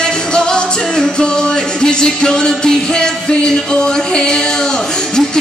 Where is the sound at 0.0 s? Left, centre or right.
Centre.